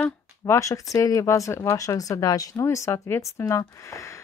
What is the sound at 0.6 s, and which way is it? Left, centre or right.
Speech, left.